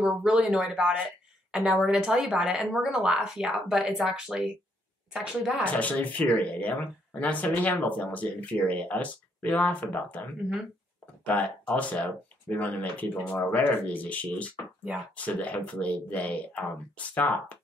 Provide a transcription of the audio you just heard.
Were really annoyed about it, and now we're going to tell you about it, and we're going to laugh, yeah, but it's actually bad. It's actually infuriating, and that's how we handle things that infuriate us. We laugh about them. Mm-hmm. But also, we want to make people more aware of these issues. Yeah. So that hopefully they stop.